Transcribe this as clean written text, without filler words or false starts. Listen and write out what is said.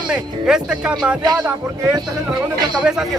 Este camarada, porque este es el dragón de tres cabezas y